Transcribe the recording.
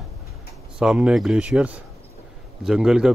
सामने ग्लेशियर्स, जंगल का।